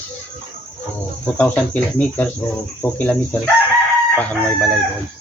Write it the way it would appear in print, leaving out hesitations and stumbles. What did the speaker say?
O 2,000 kilometers o 2 kilometers pa ang may balay doon.